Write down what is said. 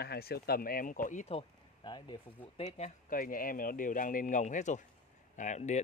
Hàng siêu tầm em có ít thôi. Đấy, để phục vụ Tết nhá. Cây nhà em nó đều đang lên ngồng hết rồi. Đấy,